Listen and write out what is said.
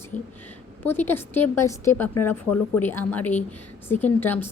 প্রতিটা step by step আপনারা follow করে আমার এই চিকেন ড্রামস।